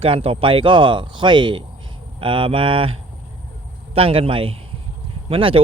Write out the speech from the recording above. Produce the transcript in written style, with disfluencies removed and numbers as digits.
กาลต่อไปก็ค่อย มา ตั้งกันใหม่ มันน่าจะ